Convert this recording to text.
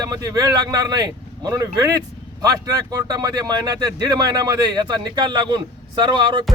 त्यामध्ये वेळ लागणार नाही, म्हणून वेळीच फास्ट ट्रॅक कोर्टामध्ये महिना ते 1.5 महिन्यामध्ये याचा निकाल लागून सर्व आरोपी.